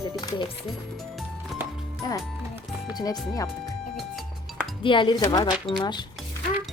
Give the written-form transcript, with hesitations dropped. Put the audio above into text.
Bitti hepsi. Değil mi? Evet. Bütün hepsini yaptık. Evet. Diğerleri de var bak bunlar.